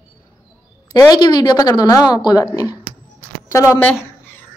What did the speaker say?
एक ही वीडियो पे कर दो ना, कोई बात नहीं। चलो अब मैं।